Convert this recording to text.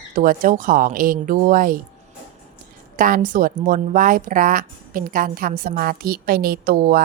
ตัวเจ้าของเองด้วย การสวดมนต์ไหว้พระเป็นการทำสมาธิไปในตัว